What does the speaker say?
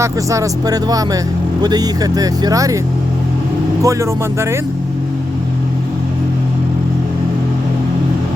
Також зараз перед вами буде їхати Феррарі кольору мандарин.